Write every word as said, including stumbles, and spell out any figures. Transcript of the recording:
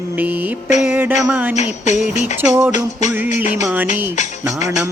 പേടമാനി പേടിച്ചോടും പുള്ളിമാനി നാണം.